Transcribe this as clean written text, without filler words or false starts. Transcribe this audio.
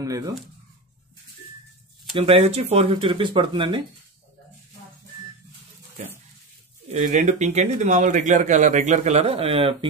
లేదు. దీని ప్రైస్ వచ్చి 450 రూపీస్ పడుతుందండి. ఓకే, రెండు పింక్ అండి. ఇది మామూలు regular colour pink.